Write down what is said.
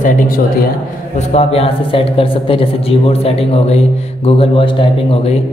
Settings होती है उसको आप यहाँ से सेट कर सकते हैं, जैसे जीबोर्ड सेटिंग हो गई, Google voice typing हो गई।